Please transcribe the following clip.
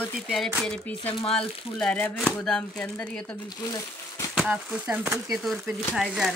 बहुत ही प्यारे प्यारे पीस है, माल फुल आ रहा है भाई गोदाम के अंदर। ये तो बिल्कुल आपको सैंपल के तौर पे दिखाए जा रहे।